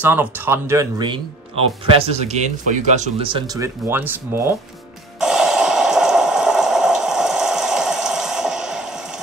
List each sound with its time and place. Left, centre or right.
0.0 s speech: centre
5.2 s water: centre